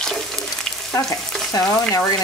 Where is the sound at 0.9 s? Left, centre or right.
Left.